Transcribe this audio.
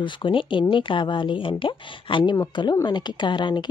చూసుకుని ఎన్ని కావాలి అంటే అన్ని ముక్కలు మనకి కారానికి.